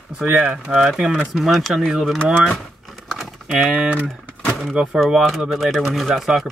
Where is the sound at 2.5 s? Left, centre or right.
Centre.